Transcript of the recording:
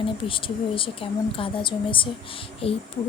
বৃষ্টি হয়েছে, কেমন কাদা জমেছে। এই পুরো।